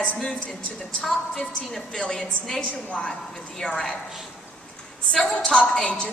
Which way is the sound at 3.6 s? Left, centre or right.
Centre.